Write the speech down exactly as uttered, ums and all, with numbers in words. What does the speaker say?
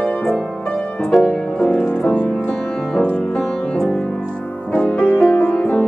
(no speech)